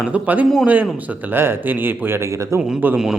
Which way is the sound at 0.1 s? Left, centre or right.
Centre.